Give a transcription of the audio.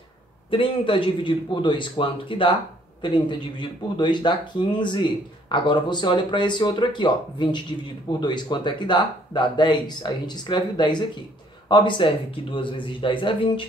30 dividido por 2, quanto que dá? 30 dividido por 2 dá 15. Agora você olha para esse outro aqui, ó. 20 dividido por 2, quanto é que dá? Dá 10. Aí a gente escreve o 10 aqui. Observe que 2 vezes 10 é 20.